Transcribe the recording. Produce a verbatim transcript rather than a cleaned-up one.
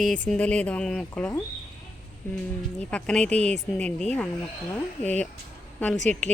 వేసిందో లేదో వంగ మొక్కలు. ఈ పక్కనైతే వేసిందండి వంగ మొక్కలు. ఏ నాలుగు చెట్లు.